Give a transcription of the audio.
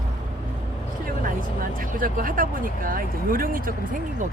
실력은 아니지만 자꾸자꾸 하다 보니까 이제 요령이 조금 생긴 것.